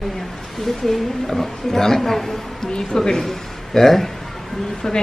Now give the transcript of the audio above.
അപ്പം ഇതാണ്. ബീഫൊക്കെ. ഏ? ബീഫൊക്കെ.